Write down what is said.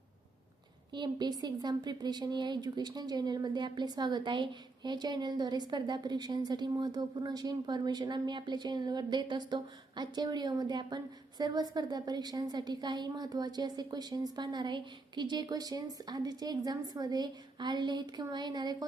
MPSC exam preparation या educational चॅनलमध्ये आपले स्वागत आहे. या चॅनलद्वारे स्पर्धा परीक्षांसाठी महत्त्वपूर्ण अशी इन्फॉर्मेशन आम्ही आपल्या चॅनलवर देत असतो. आजच्या व्हिडिओमध्ये आपण सर्व स्पर्धा परीक्षांसाठी काही महत्त्वाचे असे क्वेश्चन्स पाहणार आहे की जे क्वेश्चन्स आधीच्या एक्झाम्समध्ये आलेले आहेत किंवा येणारे.